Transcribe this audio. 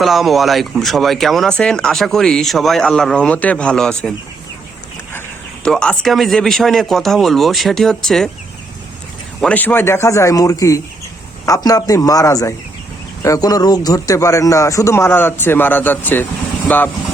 আসসালামু আলাইকুম। সবাই কেমন আছেন? আশা করি সবাই আল্লাহর রহমতে ভালো আছেন। তো আজকে আমি যে বিষয় নিয়ে কথা বলবো সেটি হচ্ছে, অনেক সময় দেখা যায় মুরগি আপনা আপনি মারা যায়, কোনো রোগ ধরতে পারেন না, শুধু মারা যাচ্ছে মারা যাচ্ছে, বা